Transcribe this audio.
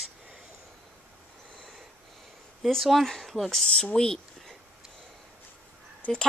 This one looks sweet. This